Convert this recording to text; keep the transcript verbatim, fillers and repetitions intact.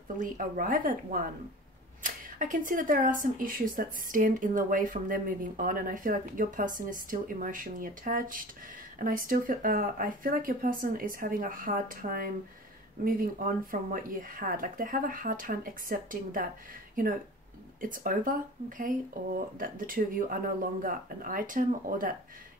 Arrive at one. I can see that there are some issues that stand in the way from them moving on, and I feel like your person is still emotionally attached, and I still feel, uh, I feel like your person is having a hard time moving on from what you had. Like they have a hard time accepting that, you know, it's over, okay, or that the two of you are no longer an item, or that,